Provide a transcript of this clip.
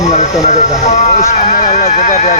তোমাদের জানাবো। ওই সামনে আল্লাহ যেভাবে।